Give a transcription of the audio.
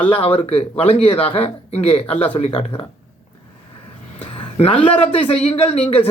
அல்லாஹ் அவருக்கு வழங்கியதாக இங்கே அல்லாஹ் சொல்லி காட்டுகிறான். நல்லறத்தை செய்யுங்கள், நீங்கள்.